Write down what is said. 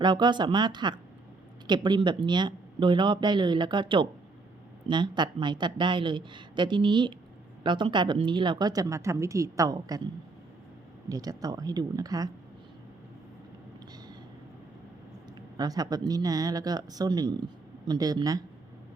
เราก็สามารถถัก เก็บริมแบบนี้โดยรอบได้เลย แล้วก็จบ นะ ตัดไหมตัดได้เลย แต่ทีนี้เราต้องการแบบนี้เราก็จะมาทำวิธีต่อกัน เดี๋ยวจะต่อให้ดูนะคะ เราถักแบบนี้นะ แล้วก็โซ่หนึ่งเหมือนเดิมนะ